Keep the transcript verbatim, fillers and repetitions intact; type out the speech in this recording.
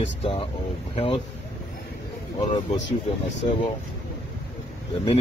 Minister of Health, Honorable Sylvia Masebo, the Minister.